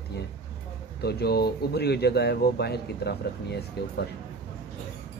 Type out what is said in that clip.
हैं। तो जो उभरी हुई जगह है वो बाहर की तरफ रखनी है इसके ऊपर।